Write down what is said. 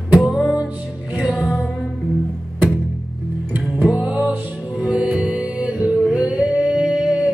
Won't you come and wash away the rain?